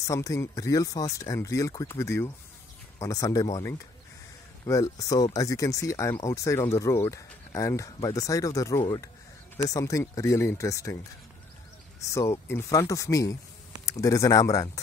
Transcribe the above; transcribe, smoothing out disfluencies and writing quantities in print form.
Something real fast and real quick with you on a Sunday morning. Well, so as you can see, I'm outside on the road, and by the side of the road, there's something really interesting. So in front of me, there is an amaranth.